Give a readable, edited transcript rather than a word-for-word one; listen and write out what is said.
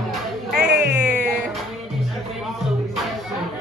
Hey.